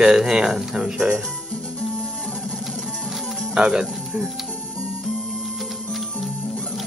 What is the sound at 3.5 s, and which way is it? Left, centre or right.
Speech, right.